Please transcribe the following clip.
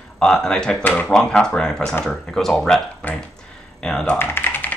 And I type the wrong password and I press enter, it goes all red, right? And